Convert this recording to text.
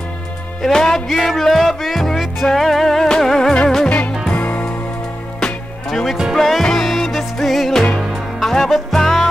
And I give love in return. To explain this feeling, I have a thousand.